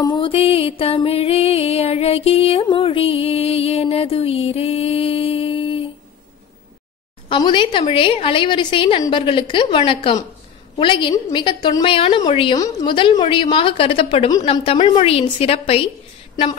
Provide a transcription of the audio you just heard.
அமுதே தமிழே அழகிய மொழியே எனதுயிரே. அமுதே தமிழே அலைவரிசையின் நண்பர்களுக்கு வணக்கம். உலகின் மிக தொன்மையான மொழியும் முதல் மொழியுமாக கருதப்படும் நம் தமிழ் மொழியின் சிறப்பை நம்